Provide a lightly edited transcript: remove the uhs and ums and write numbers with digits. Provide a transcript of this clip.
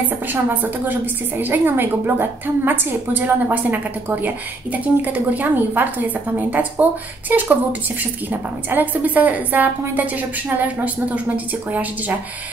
Zapraszam Was do tego, żebyście zajrzeli na mojego bloga, tam macie je podzielone właśnie na kategorie i takimi kategoriami warto je zapamiętać, bo ciężko wyuczyć się wszystkich na pamięć, ale jak sobie zapamiętacie, że przynależność, no to już będziecie kojarzyć, że